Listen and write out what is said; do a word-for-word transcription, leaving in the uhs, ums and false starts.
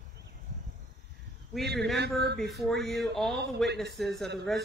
We remember before you all the witnesses of the resurrection.